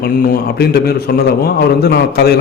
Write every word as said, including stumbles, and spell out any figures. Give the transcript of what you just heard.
பண்ணணும் அப்படின்ற மாதிரி சொன்னதாகவும், அவர் வந்து நான் கதையெல்லாம்.